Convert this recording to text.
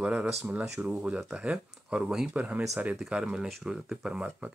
द्वारा रस मिलना शुरू हो जाता है और वहीं पर हमें सारे अधिकार मिलने शुरू हो जाते हैं परमात्मा के।